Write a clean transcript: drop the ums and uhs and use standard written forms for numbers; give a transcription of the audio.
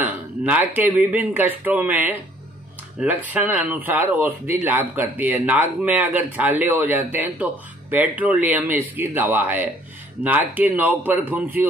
नाक के विभिन्न कष्टों में लक्षण अनुसार औषधि लाभ करती है। नाक में अगर छाले हो जाते हैं तो पेट्रोलियम इसकी दवा है। नाक की नोक पर फुंसी।